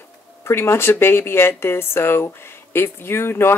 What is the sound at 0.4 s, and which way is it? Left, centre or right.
Speech, left.